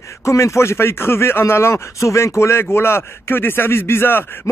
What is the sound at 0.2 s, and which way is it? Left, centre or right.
Speech, left.